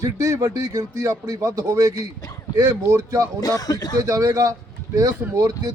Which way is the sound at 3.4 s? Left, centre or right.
Left.